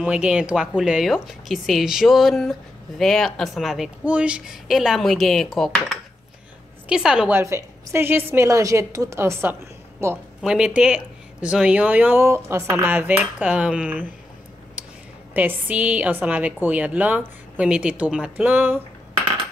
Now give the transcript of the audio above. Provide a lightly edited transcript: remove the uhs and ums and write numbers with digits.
Mwen genyen 3 koulè yo, ki se jòn, vè, ansanm avèk wouj. E la mwen genyen kòkòy. Kisa nou pral fè? Se jis melanje tout ansanm. Bon, mwen mete zonyon yo ansanm avèk pèsi, ansanm avèk koryand lan. Mwen mete tomat lan.